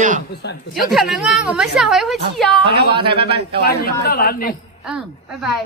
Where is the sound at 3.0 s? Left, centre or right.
Right.